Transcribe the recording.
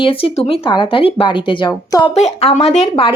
দিয়েছি, তুমি তাড়াতাড়ি বাড়িতে যাও। তবে আমাদের বাড়ি।